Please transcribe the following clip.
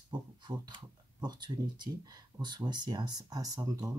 Pour votre opportunité, ou soit c'est ascendant.